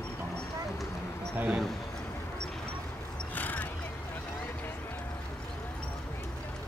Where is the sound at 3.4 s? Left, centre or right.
Left.